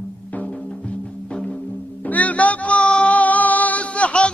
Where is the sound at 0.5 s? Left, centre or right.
Left.